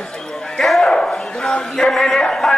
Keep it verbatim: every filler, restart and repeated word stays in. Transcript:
कह दो कि मैंने।